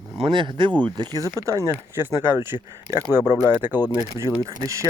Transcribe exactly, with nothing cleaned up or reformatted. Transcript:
Мене дивують такі запитання, чесно кажучи, як ви обробляєте колодних бджіл від кліща.